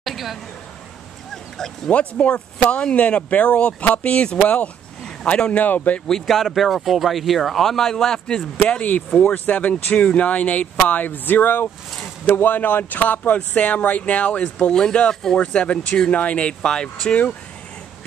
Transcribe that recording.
What's more fun than a barrel of puppies? Well, I don't know, but we've got a barrel full right here. On my left is Betty, 4729850. The one on top of Sam right now is Belinda, 4729852.